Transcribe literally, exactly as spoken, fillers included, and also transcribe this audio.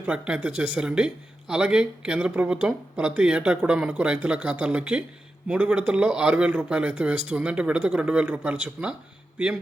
ప్రకటన అయితే చేశారండి. అలాగే కేంద్ర ప్రభుత్వం ప్రతి ఏటా కూడా మనకు రైతుల ఖాతాల్లోకి మూడు విడతల్లో ఆరు వేల రూపాయలు అయితే వేస్తుంది. అంటే విడతకు రెండు వేల రూపాయల చొప్పున పిఎం.